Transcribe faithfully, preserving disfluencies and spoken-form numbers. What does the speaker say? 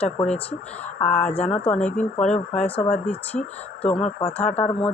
করেছি। আর জানো তো, অনেকদিন পরে ভয়েস ওভার দিচ্ছি, তো আমার কথাটার মধ্যে।